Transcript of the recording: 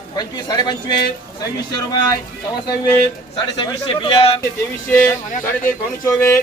25, 25.5, 2600 रुपये, 26.25, 2650 बिया, 2300, 23.5, 3.75 24.